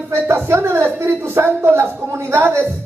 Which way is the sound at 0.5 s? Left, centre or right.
Right.